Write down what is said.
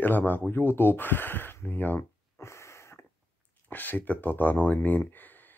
Elämää kuin YouTube. Ja sitten tota noin niin.